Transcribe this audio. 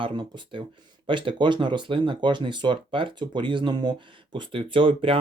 Гарно пустив. Бачите, кожна рослина, кожний сорт перцю по-різному пустив. Цього прямо.